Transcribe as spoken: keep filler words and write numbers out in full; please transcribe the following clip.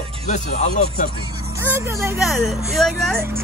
Listen, I love pepper. Look at they got it. You like that?